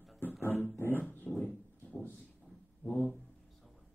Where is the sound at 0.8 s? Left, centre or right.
Left.